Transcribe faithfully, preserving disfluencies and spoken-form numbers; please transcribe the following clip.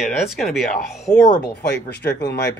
That's going to be a horrible fight for Strickland, in my